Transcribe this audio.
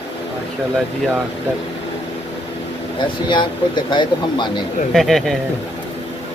माशाल्लाह जी, आँख तक। ऐसी आंख को दिखाए तो हम माने।